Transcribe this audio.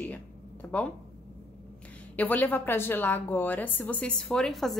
Tá bom? Eu vou levar pra gelar agora. Se vocês forem fazer